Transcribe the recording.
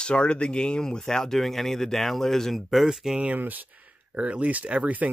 Started the game without doing any of the downloads in both games, or at least everything.